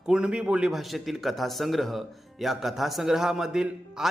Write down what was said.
कुणबी बोलीभाषेतील कथासंग्रह. या कथासंग्रहामधील.